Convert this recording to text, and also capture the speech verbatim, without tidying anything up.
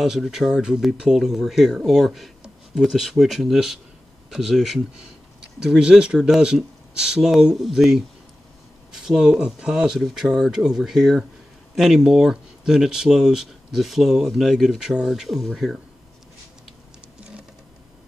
Positive charge would be pulled over here, or with the switch in this position. The resistor doesn't slow the flow of positive charge over here any more than it slows the flow of negative charge over here.